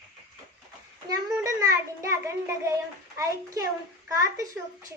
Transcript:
നമ്മുടെ നാടിന്റെ അഖണ്ഡതയും ഐക്യവും കാത്തു.